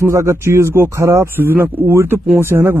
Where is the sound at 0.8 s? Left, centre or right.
Right.